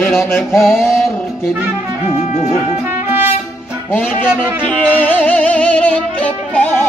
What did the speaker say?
Era mejor que ninguno. Hoy ya no quiero que